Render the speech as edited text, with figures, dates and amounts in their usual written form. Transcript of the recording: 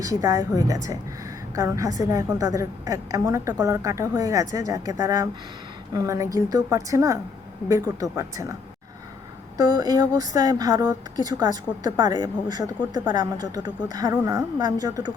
বেশি দায় হয়ে গেছে। কারণ হাসিনা এখন তাদের এমন একটা গলার কাটা হয়ে গেছে যাকে তারা মানে গিলতেও পারছে না, বের করতেও পারছে না। তো এই অবস্থায় ভারত কিছু কাজ করতে পারে, ভবিষ্যতে করতে পারে, আমার যতটুকু ধারণা বা আমি যতটুকু।